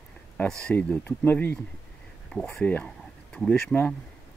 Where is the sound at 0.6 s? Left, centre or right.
Centre.